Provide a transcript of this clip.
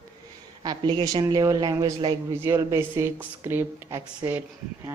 Application level language like Visual Basic, Script, Access.